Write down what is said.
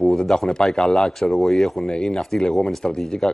Που δεν τα έχουν πάει καλά, ξέρω εγώ, ή είναι αυτοί οι λεγόμενοι στρατηγικοί.